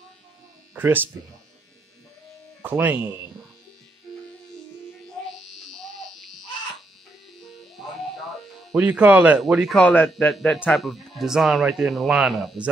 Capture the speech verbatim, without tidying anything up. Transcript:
Crispy. Clean. What do you call that? What do you call that, that, that type of design right there in the lineup? Is that